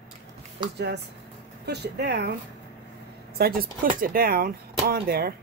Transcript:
Is just push it down. So I just pushed it down on there.